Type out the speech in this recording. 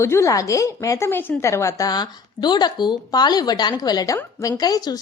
రోజులాగే మేత మేసిన తర్వాత దూడకు పాలు ఇవ్వడానికి వెళ్ళడం వెంకయ్య.